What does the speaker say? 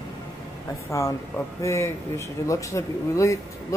I found a big, it looks like really.